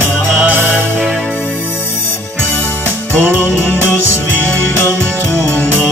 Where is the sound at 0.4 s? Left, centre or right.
Right.